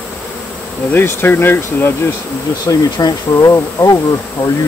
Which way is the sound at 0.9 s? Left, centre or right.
Left.